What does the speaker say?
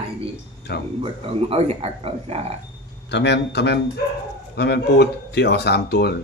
ดี ครับ บ่ต้องเอายากเอาซา ถ้าแม่นปู่ที่เอาสามตัว